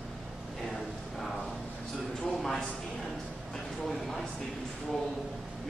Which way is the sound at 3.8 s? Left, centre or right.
Centre.